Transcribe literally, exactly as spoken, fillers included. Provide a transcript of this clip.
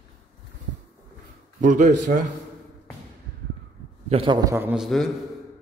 Burada isə yataq otağımızdır.